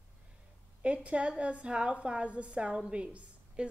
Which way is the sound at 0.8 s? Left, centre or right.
Right.